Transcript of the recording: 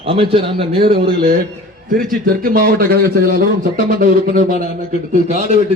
அமைச்சர் அண்ணன் நேரு அவர்களே, திருச்சி தெற்கு மாவட்ட கழக செயலாளரும் சட்டமன்ற உறுப்பினருமான அண்ணன் திரு காடுவெட்டி.